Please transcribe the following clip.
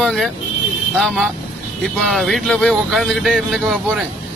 ஆமா, இப்ப வீட்டுல போய் உட்காந்துக்கிட்டே இருந்துக்க போறேன்.